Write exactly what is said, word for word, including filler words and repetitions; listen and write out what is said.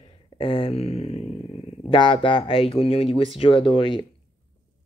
ehm, data ai cognomi di questi giocatori.